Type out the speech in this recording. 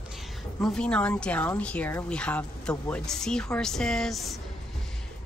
Moving on down here, we have the wood seahorses.